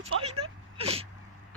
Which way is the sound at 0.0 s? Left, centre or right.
Centre.